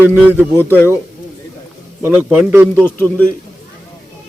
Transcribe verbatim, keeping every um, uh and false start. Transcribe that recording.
ఎన్ని అయితే పోతాయో మనకు పంట ఎంత వస్తుంది?